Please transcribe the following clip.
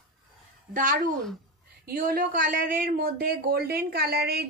দারুণ ইয়েলো কালারের মধ্যে গোল্ডেন কালারের।